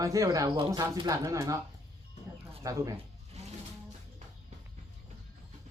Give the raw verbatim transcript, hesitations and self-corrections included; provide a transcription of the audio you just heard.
เทวดาวัวของสามสิบล้านหน่อยๆเนาะ สาธุแม่